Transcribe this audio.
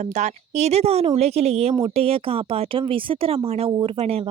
தான். இதுதான் உலகிலேயே முட்டையை காப்பாற்றும் விசித்திரமான ஊர்வன.